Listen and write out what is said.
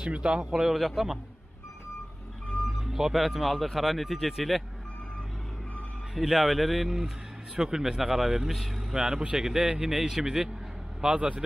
İşimiz daha kolay olacaktı ama kooperatifin aldığı karar neticesiyle ilavelerin sökülmesine karar verilmiş. Yani bu şekilde yine işimizi fazlasıyla.